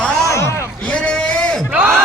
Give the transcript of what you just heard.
เกียร์ดี